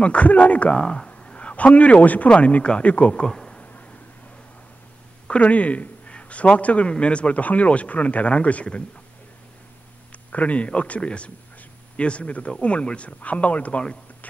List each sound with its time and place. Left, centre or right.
0.0 s a man's voice: left
0.7 s a man's voice: left
2.2 s speech: left
2.8 s a man's voice: left
3.2 s a sound: centre
5.3 s a man's voice: left
10.1 s a man's voice: left